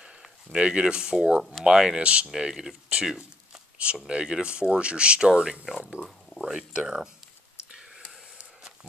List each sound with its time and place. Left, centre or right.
0.0 s speech: right
2.0 s speech: right
2.2 s speech: centre
3.7 s speech: right
6.7 s speech: right